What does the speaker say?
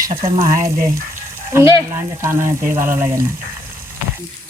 সাথে মাহায় দে। নে। টানা ভালো লাগে না।